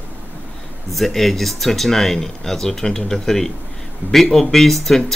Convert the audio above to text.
The age is 29 as of 2023. BOB is 22.